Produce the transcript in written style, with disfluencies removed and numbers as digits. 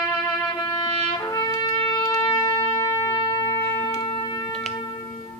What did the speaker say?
(no speech)